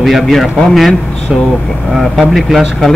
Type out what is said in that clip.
We have here a comment. So public class.